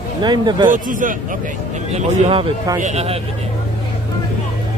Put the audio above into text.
Name the verse. Go to the, okay. Let me Oh, you have it. Thank you. Yeah, I have it. Yeah.